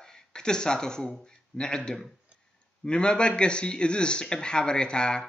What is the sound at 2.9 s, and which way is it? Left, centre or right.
Speech, left.